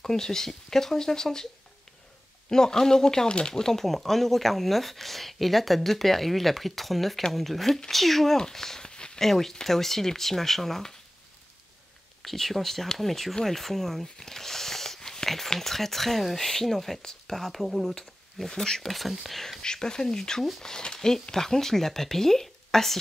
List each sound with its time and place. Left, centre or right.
0.0 s speech: centre
2.5 s speech: centre
3.3 s speech: left
3.8 s speech: centre
8.4 s speech: centre
8.8 s a sound: left
9.2 s speech: centre
12.2 s speech: centre
15.2 s a sound: centre
15.5 s speech: centre
18.4 s speech: centre
18.9 s speech: centre
19.6 s speech: left